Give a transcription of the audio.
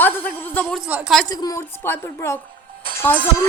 Arada takımımızda Mortis var. Karşı takım Mortis, Piper, Brock. Karşı takım.